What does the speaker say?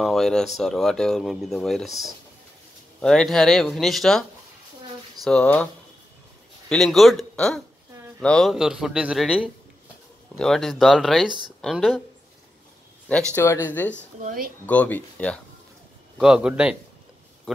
Virus or whatever may be the virus. Right, Harry, finished? Huh? So, feeling good? Huh? Now your food is ready. What is dal rice and next what is this? Gobi. Gobi. Yeah. Go. Good night.